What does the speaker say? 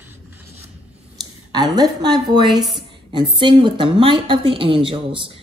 I lift my voice and sing with the might of the angels.